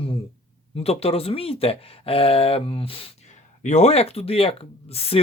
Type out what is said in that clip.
Ну, тобто, розумієте, його як туди, як.